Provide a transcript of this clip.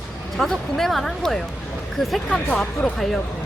좌석 구매만 한 거예요. 그 세 칸 더 앞으로 가려고.